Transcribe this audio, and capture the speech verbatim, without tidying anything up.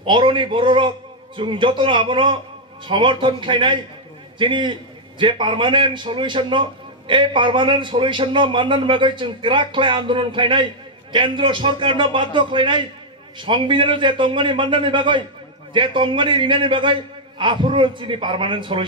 Oroni bororok chung jotono abono সমর্থন খাইনাই যিনি যে পার্মানেন্ট সলিউশন ন এই পার্মানেন্ট সলিউশন ন মান্নান বাগৈ जों ক্রাক খাই আন্দোলন খাইনাই কেন্দ্র সরকার ন বাধ্য খাইনাই সংবিধানে যে তঙ্গানি মান্নানি বাগৈ যে তঙ্গানি রিনানি বাগৈ আফুরু চিনি পার্মানেন্ট সলিউশন।